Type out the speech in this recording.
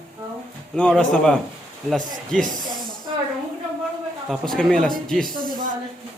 Anong oras na ba? Alas 10. Tapos kami alas 10.